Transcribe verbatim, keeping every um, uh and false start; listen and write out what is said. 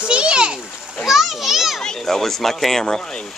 See it. Right here. That was my camera.